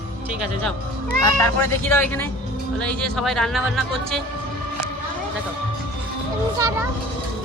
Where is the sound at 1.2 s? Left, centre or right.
Centre.